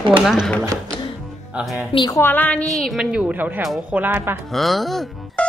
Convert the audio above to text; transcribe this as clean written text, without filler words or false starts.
โคล่า โคราช โอเค หมีโคอาล่านี่มันอยู่แถวแถวโคราชปะ